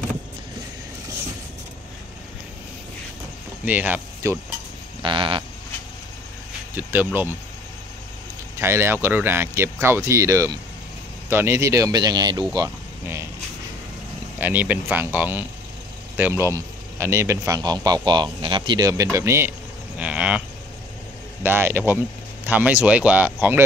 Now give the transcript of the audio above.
นี่ครับ จุดเติมลม ใช้แล้วกรุณาเก็บเข้าที่เดิม ตอนนี้ที่เดิมเป็นยังไงดูก่อนนี่ อันนี้เป็นฝั่งของเติมลม อันนี้เป็นฝั่งของเป่ากรองนะครับ ที่เดิมเป็นแบบนี้นะ ได้ เดี๋ยวผมทำให้สวยกว่าของเดิม